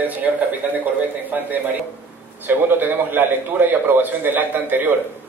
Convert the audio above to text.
El señor capitán de corbeta Infante de Marina. Segundo, tenemos la lectura y aprobación del acta anterior.